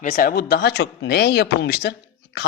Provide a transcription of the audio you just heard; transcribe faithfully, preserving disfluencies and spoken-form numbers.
Mesela bu daha çok neye yapılmıştır?